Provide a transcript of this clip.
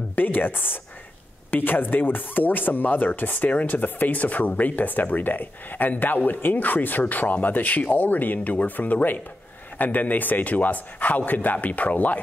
Bigots because they would force a mother to stare into the face of her rapist every day, and that would increase her trauma that she already endured from the rape. And then they say to us, how could that be pro-life?